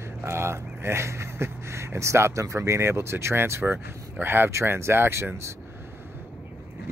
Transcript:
And stop them from being able to transfer or have transactions.